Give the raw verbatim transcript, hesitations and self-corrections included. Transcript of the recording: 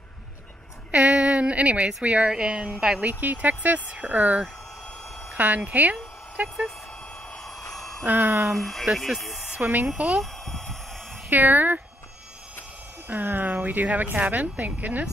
And anyways, we are in by Leakey, Texas, or Concan, Texas. Um, this is swimming pool here. Uh, we do have a cabin, thank goodness.